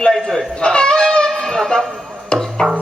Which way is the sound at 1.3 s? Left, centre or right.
Centre.